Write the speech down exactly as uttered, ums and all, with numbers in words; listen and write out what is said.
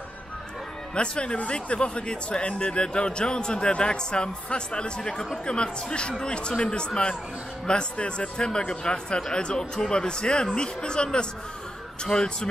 Was für eine bewegte Woche geht zu Ende. Der Dow Jones und der DAX haben fast alles wieder kaputt gemacht. Zwischendurch zumindest mal, was der September gebracht hat. Also Oktober bisher nicht besonders toll.